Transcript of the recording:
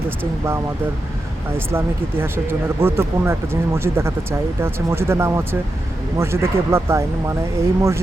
Interesting বা আমাদের Islamic ইতিহাসের জন্য গুরুত্বপূর্ণ একটা জিনিস মসজিদ দেখাতে চাই। এটা হচ্ছে মসজিদের নাম হচ্ছে মসজিদে কেবলাতাইন। মানে এই মসজিদ।